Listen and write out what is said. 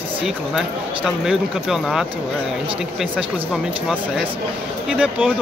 Ciclo, né? A gente está no meio de um campeonato, a gente tem que pensar exclusivamente no acesso. E depois do